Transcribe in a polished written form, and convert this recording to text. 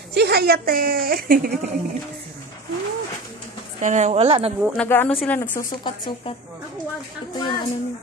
Si Hayate. Kaya wala, nag-ano sila, nagsusukat-sukat. Ito yung ano nila.